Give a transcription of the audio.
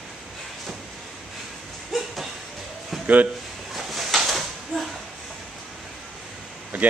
Good. Again.